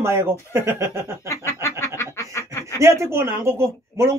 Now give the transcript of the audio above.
Maego. Yeti kuona nguku. Murungu.